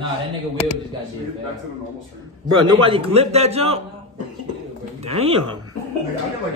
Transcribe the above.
Nah, that nigga Will just got dead fast. Back to the normal stream. Bro, nobody clipped that jump? Damn.